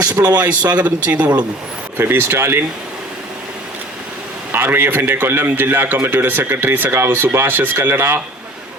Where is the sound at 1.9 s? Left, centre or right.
Right.